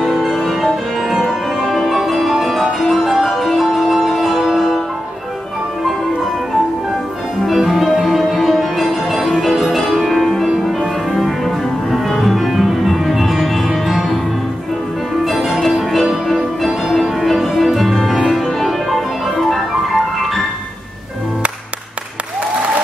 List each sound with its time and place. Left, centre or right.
0.1 s music: centre
7.4 s music: centre
10.5 s music: centre
11.1 s music: centre
11.9 s music: centre
15.2 s music: centre